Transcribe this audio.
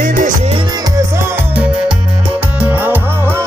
Eso.